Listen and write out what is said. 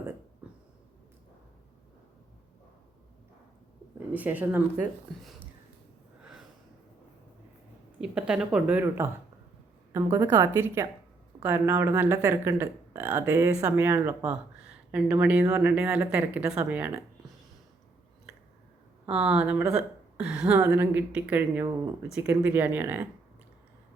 അതിന് ശേഷം നമുക്ക് ഇപ്പം തന്നെ കൊണ്ടുവരും കേട്ടോ. നമുക്കൊന്ന് കാത്തിരിക്കാം, കാരണം അവിടെ നല്ല തിരക്കുണ്ട്. അതേ സമയമാണല്ലോ. അപ്പോൾ 2 മണിയെന്ന് പറഞ്ഞിട്ടുണ്ടെങ്കിൽ നല്ല തിരക്കിന്റെ സമയമാണ്. ആ, നമ്മുടെ സാധനം കിട്ടിക്കഴിഞ്ഞു. ചിക്കൻ ബിരിയാണിയാണേ.